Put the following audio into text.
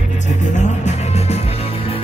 Take it up.